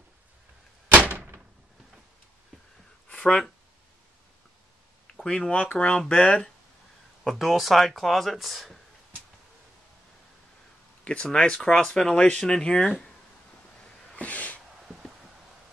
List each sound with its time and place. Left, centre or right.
0.9 s door: right
3.1 s a sound: left
5.2 s speech: centre
7.2 s speech: centre
11.2 s speech: centre
14.1 s gasp: left
14.9 s a sound: centre